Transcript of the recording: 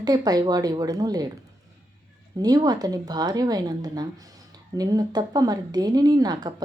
పైవాడు ఎవడునూ లేడు. నీవు అతని భార్యవైనందున నిన్ను తప్ప మరి దేనిని నాకు.